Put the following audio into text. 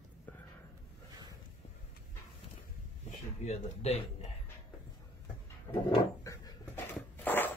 You should hear the ding.